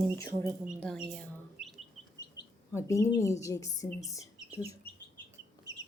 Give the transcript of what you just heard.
Benim çorabımdan ya. Ha, beni mi yiyeceksiniz? Dur.